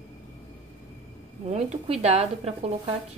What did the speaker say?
Muito cuidado pra colocar aqui.